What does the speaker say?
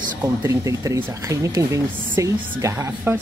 Com 33 a Heineken vem 6 garrafas.